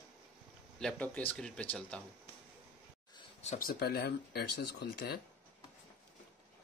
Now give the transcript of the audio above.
Laptop के screen पे चलता हूँ। सबसे पहले हम एडसेंस खोलते हैं।